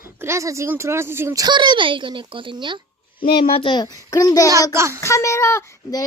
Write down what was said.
그래서 지금 들어와서 지금 철을 발견했거든요. 네, 맞아요. 그런데 아까 카메라 네.